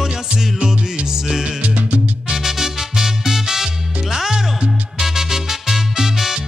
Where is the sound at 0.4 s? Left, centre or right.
Centre.